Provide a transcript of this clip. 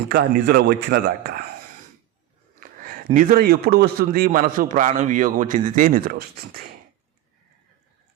ఇంకా నిద్ర వచ్చిన దాకా. నిద్ర ఎప్పుడు వస్తుంది? మనసు ప్రాణం వియోగం చెందితే నిద్ర వస్తుంది.